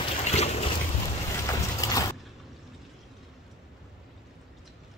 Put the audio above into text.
(no speech)